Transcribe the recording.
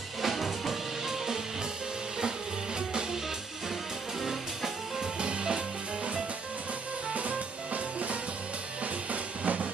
(no speech)